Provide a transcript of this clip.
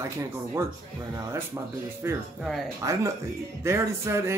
I can't go to work right now. That's my biggest fear. Right. I don't know. They already said.